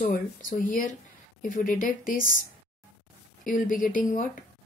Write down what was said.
Sold. So here if you deduct this, you will be getting what?